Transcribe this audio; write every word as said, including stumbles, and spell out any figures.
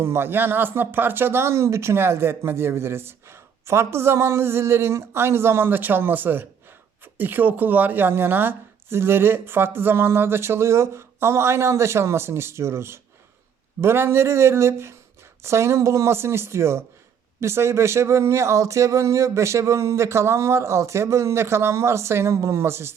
Bulma. Yani aslında parçadan bütünü elde etme diyebiliriz. Farklı zamanlı zillerin aynı zamanda çalması. İki okul var yan yana. Zilleri farklı zamanlarda çalıyor ama aynı anda çalmasını istiyoruz. Bölenleri verilip sayının bulunmasını istiyor. Bir sayı beşe bölünüyor, altıya bölünüyor. beşe bölündüğünde kalan var, altıya bölündüğünde kalan var. Sayının bulunması istiyor.